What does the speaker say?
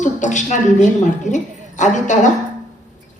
ತಕ್ಷಣ ನೀವೇನು ಮಾಡ್ತೀರಿ? ಆದಿತಾಳ.